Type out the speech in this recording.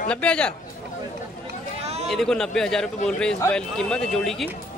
90,000। ये देखो 90,000 रुपये बोल रहे हैं इस बैल की कीमत जोड़ी की।